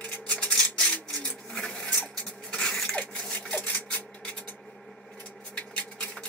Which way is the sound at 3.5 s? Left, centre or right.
Left.